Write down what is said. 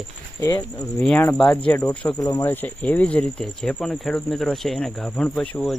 એ વિયાણ બાદ જે 150 કિલો મળે છે, એવી જ રીતે જે પણ ખેડૂત મિત્રો છે એને ગાભણ પશુઓ.